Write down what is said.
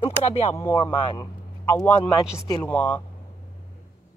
Him coulda be a more man. A one man she still want.